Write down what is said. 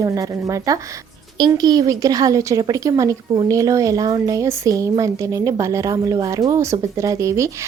ఉన్నారనమాట. ఇంక ఈ విగ్రహాలు వచ్చేటప్పటికి మనకి పూణేలో ఎలా ఉన్నాయో సేమ్ అంతేనండి. బలరాముల వారు, సుభద్రాదేవి.